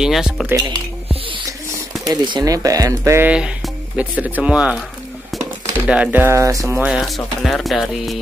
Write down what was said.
Nya seperti ini. Oke, di sini PNP Bitstreet semua. Sudah ada semua ya souvenir dari.